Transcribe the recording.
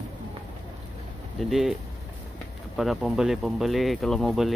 Jadi kepada pembeli-pembeli, kalau mau beli